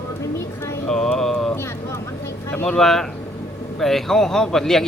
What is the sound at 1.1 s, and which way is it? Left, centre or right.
Music, centre.